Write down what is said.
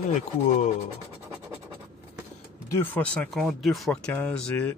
Et quoi? 2 x 50, 2 x 15 et